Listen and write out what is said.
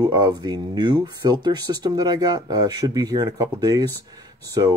Of the new filter system that I got. Should be here in a couple days. So.